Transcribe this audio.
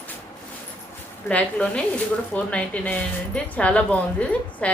బ్లాక్లోనే ఇది కూడా 499 అంటే చాలా బాగుంది.